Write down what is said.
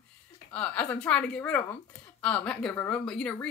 As I'm trying to get rid of them. Not get rid of them, but, you know, read.